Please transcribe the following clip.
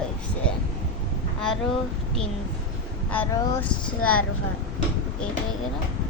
হয়েছে। আরো তিন, আরো চার ভাগ। এটা গেল।